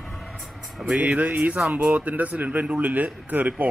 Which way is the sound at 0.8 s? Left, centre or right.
Centre.